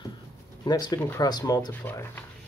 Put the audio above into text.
Next, we can cross multiply.